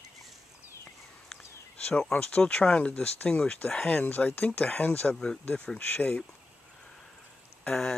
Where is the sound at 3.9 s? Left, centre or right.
Left.